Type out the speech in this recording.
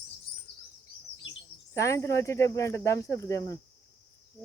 సాయంత్రం వచ్చేటప్పుడు అంటే థమ్స్అప్ దేమా.